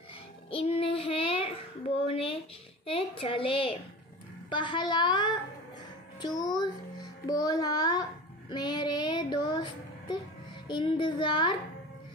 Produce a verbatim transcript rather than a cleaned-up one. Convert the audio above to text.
इन्हें बोने चले। पहला चूज़ बोला, मेरे दोस्त इंतज़ार।